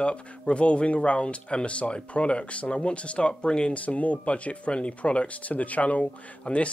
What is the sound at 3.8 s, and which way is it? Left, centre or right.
Speech, left.